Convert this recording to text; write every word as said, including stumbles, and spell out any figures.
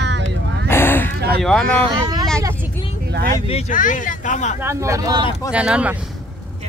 La Joana. La Chiclín. La bicho, cama. La Norma. La Norma.